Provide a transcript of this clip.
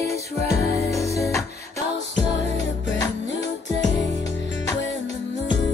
Is rising, I'll start a brand new day when the moon.